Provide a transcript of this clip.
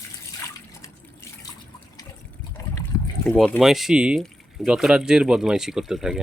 বদমাইশি, যত রাজ্যের বদমাইশি করতে থাকে।